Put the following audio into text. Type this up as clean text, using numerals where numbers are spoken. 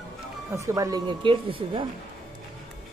उसके बाद लेंगे kit. This is the.